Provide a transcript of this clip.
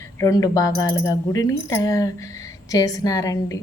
రెండు భాగాలుగా గుడిని తయారు చేసినారండి.